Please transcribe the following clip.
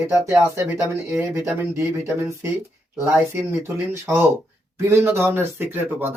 এটাতে আছে vitamin A, vitamin D, vitamin C, lysine, methionine সহ বিভিন্ন ধরনের সিক্রেট উপাদান।